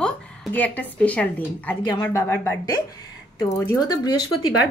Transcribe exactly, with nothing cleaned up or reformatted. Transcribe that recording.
আজকে একটা স্পেশাল দিন, আজকে আমার বাবার বার্থডে। তো যেহেতু বৃহস্পতিবার।